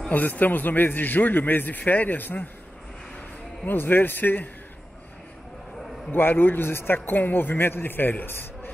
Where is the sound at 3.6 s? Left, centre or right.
Left.